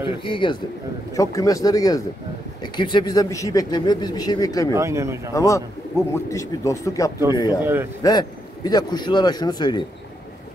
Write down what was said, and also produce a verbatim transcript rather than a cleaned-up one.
Türkiye'yi gezdim. Evet. Çok kümesleri gezdim. E kimse bizden bir şey beklemiyor, biz bir şey beklemiyoruz. Aynen hocam. Ama aynen. bu müthiş bir dostluk yaptırıyor ya. Dostluk, evet. Ve bir de kuşçulara şunu söyleyeyim.